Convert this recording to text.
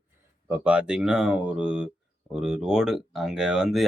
இப்போ பார்த்தீங்கன்னா, ஒரு ஒரு ரோடு அங்கே வந்து.